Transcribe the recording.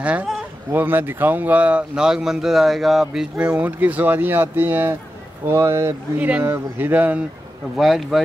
हैं वो मैं दिखाऊंगा। नाग मंदिर आएगा, बीच में ऊँट की सवारियाँ आती हैं और हिरन, वाइल्ड।